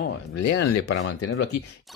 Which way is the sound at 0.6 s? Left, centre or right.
Left.